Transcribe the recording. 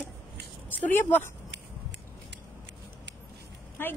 Istorya ba? Hi.